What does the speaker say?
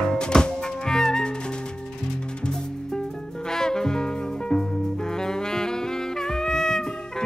(no speech)